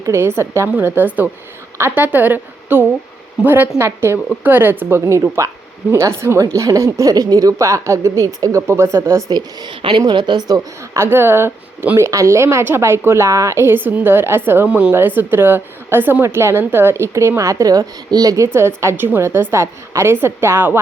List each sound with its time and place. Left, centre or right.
0.0 s a woman's voice: right
0.7 s a woman's voice: right
6.4 s a woman's voice: right
9.3 s a woman's voice: right
10.0 s a woman's voice: right
10.9 s a woman's voice: right
14.7 s a woman's voice: centre
14.9 s a woman's voice: right
18.5 s a woman's voice: right